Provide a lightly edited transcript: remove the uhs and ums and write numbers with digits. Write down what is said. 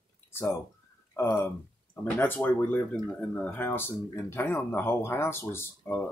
So, I mean, that's the way we lived in the house in town. The whole house was